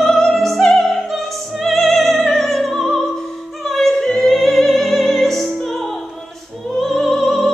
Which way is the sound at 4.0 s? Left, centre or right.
Centre.